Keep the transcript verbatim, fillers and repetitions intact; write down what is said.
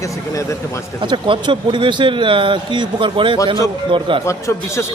সেখানে এদেরকে বাঁচতে দিন। আচ্ছা, কচ্ছপ পরিবেশের আহ, কি উপকার করে, কেন কচ্ছপ দরকার? কচ্ছপ বিশেষ।